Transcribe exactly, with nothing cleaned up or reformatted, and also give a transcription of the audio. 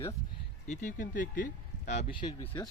এটিও কিন্তু একটি বিশেষ বিসিএস।